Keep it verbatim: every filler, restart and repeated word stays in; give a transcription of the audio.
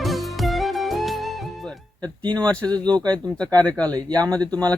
बरं, तर तीन वर्षाचा जो काही तुमचा कार्यकाल आहे यामध्ये तुम्हाला.